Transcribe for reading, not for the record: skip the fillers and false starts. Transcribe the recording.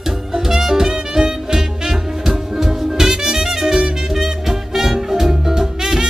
(no speech)